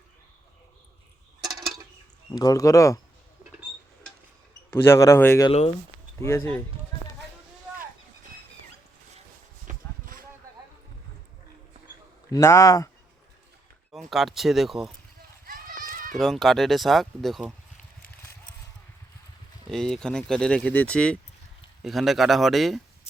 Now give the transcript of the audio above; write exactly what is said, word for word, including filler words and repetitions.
ঘর করো, পূজা করা হয়ে গেল, ঠিক আছে। না কীরকম কাটছে দেখো, কীরকম কাটে রে শাক দেখো। এই এখানে কেটে রেখে দিয়েছি, এখানটা কাটা হরে।